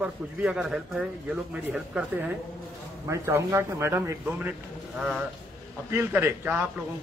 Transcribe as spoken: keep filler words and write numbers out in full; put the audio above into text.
पर कुछ भी अगर हेल्प है, ये लोग मेरी हेल्प करते हैं। मैं चाहूंगा कि मैडम एक दो मिनट अपील करे, क्या आप लोगों।